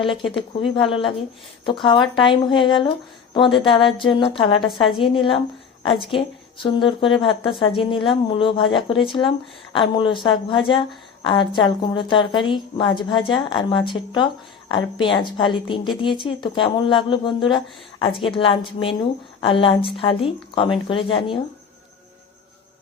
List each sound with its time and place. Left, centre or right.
0.0 s a woman's voice: left